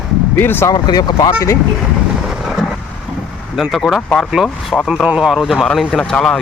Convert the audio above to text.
వీర్ సావర్కర్ యొక్క పార్క్ ఇది. ఇదంతా కూడా పార్క్లో స్వాతంత్రంలో ఆ రోజు మరణించిన చాలా